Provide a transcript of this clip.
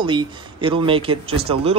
It'll make it just a little